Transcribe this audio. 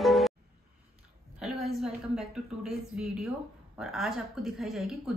Hello guys, welcome back to today's video. और आज आपको दिखाई जाएगी कुछ।